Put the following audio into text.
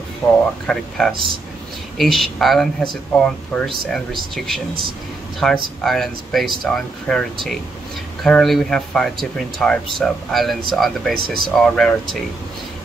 For aquatic pests. Each island has its own perks and restrictions. Types of islands based on rarity. Currently, we have 5 different types of islands on the basis of rarity.